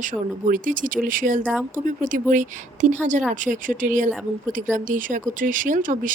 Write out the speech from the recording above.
স্বর্ণ ভরিতে 46 রিয়াল দাম কমে প্রতি ভরি ৩,৮৬১ রিয়াল এবং প্রতি গ্রাম ৩৩১ রিয়াল ২৪।